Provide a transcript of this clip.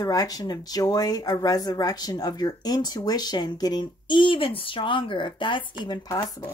Resurrection of joy, a resurrection of your intuition getting even stronger, if that's even possible.